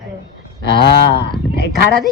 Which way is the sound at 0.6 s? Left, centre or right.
Left.